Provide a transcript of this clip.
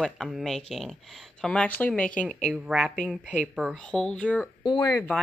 What I'm making. So I'm actually making a wrapping paper holder or a